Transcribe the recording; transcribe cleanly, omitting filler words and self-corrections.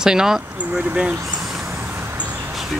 He not? He would have been.